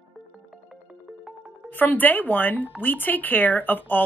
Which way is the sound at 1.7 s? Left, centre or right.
Left.